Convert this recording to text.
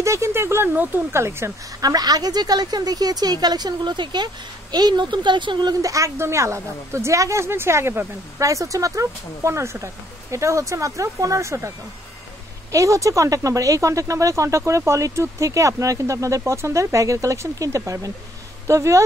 ঈদে কিন্তু এগুলো নতুন কালেকশন। আমরা আগে যে কালেকশন দেখিয়েছি এই কালেকশনগুলো থেকে এই নতুন কালেকশনগুলো কিন্তু একদমই আলাদা। তো যে আগে আসবেন সে আগে পাবেন। প্রাইস হচ্ছে মাত্র 1500 টাকা। এটা হচ্ছে মাত্র 1500 টাকা। এই হচ্ছে কন্ট্যাক্ট নাম্বার। এই কন্ট্যাক্ট নাম্বারে কন্ট্যাক্ট করে পলি 2 থেকে আপনারা কিন্তু আপনাদের পছন্দের ব্যাগের কালেকশন কিনতে পারবেন। তো ভিউয়ার্স।